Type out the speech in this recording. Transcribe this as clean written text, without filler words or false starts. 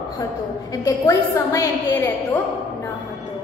હતો. એમ કે કોઈ સમય એમ કે રહેતો ન હતો.